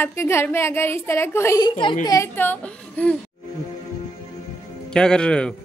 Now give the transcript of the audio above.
आपके घर में अगर इस तरह कोई करते हैं तो। क्या कर रहे हो?